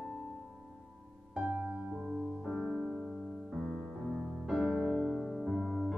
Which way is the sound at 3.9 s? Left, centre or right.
Centre.